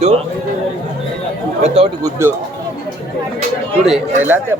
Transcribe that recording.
Without గుడ్డు చూడు ఎలా.